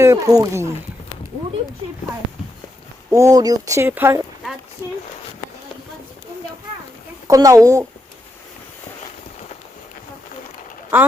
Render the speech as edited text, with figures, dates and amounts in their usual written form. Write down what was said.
보기. 5, 6, 7, 8. 5, 6, 7, 8. 나 7. 그럼 내가 8 안 할게. 그럼 나 5. 아.